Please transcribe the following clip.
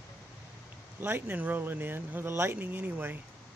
Lightning rolling in, or the lightning anyway.